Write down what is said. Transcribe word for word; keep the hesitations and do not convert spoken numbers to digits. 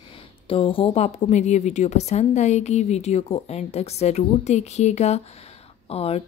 तो होप आपको मेरी ये वीडियो पसंद आएगी। वीडियो को एंड तक ज़रूर देखिएगा और।